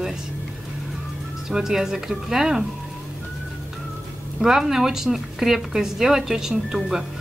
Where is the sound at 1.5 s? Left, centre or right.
Centre.